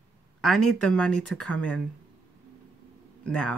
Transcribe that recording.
I need the money to come in now.